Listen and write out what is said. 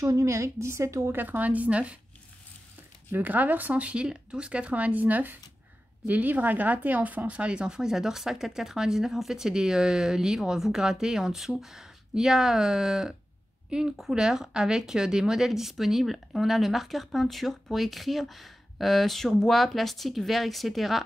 Numérique, 17,99 €. Le graveur sans fil, 12,99 €. Les livres à gratter enfants, ça les enfants ils adorent ça, 4,99 €. En fait c'est des livres, vous grattez et en dessous il y a une couleur avec des modèles disponibles. On a le marqueur peinture pour écrire sur bois, plastique, verre, etc.